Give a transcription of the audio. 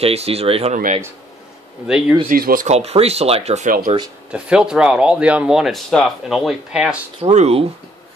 Case, these are 800 megs. They use these what's called preselector filters to filter out all the unwanted stuff and only pass through